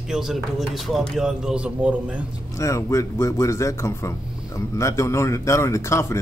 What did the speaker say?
Skills and abilities far beyond those of mortal man. Yeah, where does that come from? Not only the confidence.